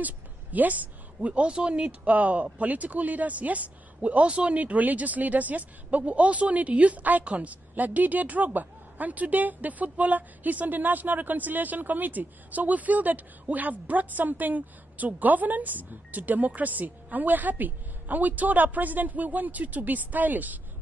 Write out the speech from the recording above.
Yes. We also need political leaders, yes. We also need religious leaders, yes. But we also need youth icons like Didier Drogba. And today, the footballer, he's on the National Reconciliation Committee. So we feel that we have brought something to governance, to democracy, and we're happy. And we told our president, we want you to be stylish.